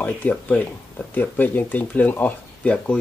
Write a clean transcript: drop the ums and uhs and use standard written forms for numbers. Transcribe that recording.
ឲ្យទាបពេកតែទាបពេកយើងទាញភ្លើងអស់ពីអាគុយ។